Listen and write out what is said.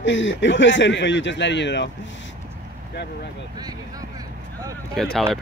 It wasn't for you, just letting you know. Grab it right up. Yeah, Tyler.